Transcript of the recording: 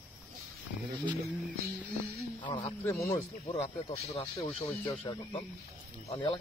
আমার রাত্রে মনে হয়েছিল, পুরো রাত্রে তোর সাথে রাত্রে ওই সময় শেয়ার করতাম। আমি এলাকা।